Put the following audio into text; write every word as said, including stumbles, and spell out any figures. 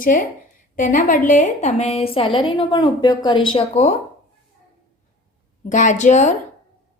છે. તેના બદલે તમે સેલરીનો પણ ઉપયોગ કરી શકો. ગાજર.